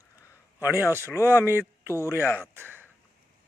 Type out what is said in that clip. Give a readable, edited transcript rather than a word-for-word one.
आणि असलो आम्ही तोऱ्यात.